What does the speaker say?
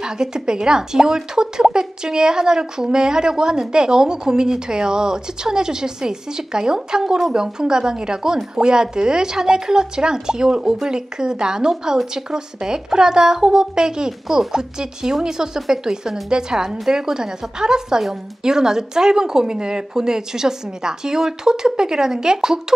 바게트백이랑 디올 토트백 중에 하나를 구매하려고 하는데 너무 고민이 돼요. 추천해 주실 수 있으실까요? 참고로 명품 가방이라곤 고야드, 샤넬 클러치랑 디올 오블리크 나노 파우치 크로스백, 프라다 호보백이 있고 구찌 디오니소스 백도 있었는데 잘 안 들고 다녀서 팔았어요. 이런 아주 짧은 고민을 보내주셨습니다. 디올 토트백이라는 게 북